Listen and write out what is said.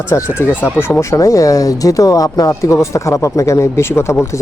আচ্ছা আচ্ছা, ঠিক আছে আপু, সমস্যা নাই। যেহেতু আপনার আর্থিক অবস্থা খারাপ, আপনাকে আমি বেশি কথা বলতে।